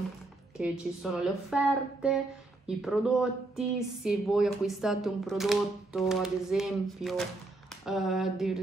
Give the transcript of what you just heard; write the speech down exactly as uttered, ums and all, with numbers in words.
Che ci sono le offerte, i prodotti. Se voi acquistate un prodotto, ad esempio, eh, di